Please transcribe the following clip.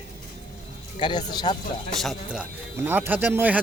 গাড়ি আছে 7টা। 7টা, মানে 8,000 9,000।